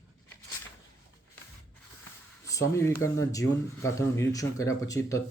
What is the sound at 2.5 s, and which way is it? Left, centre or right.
Speech, centre.